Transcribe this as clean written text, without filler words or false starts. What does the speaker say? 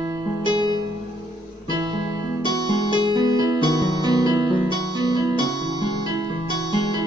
(no speech)